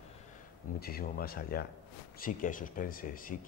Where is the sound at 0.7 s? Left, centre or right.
Left.